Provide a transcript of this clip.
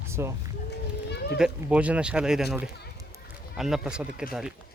So ಇದೆ ಭೋಜನ ಶಾಲೆ ಇದೆ ನೋಡಿ, ಅನ್ನಪ್ರಸಾದಕ್ಕೆ ದಾರಿ.